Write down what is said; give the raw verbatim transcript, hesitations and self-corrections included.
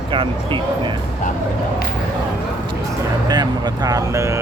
การผิดเนี่ย เสียแต้มประธานเล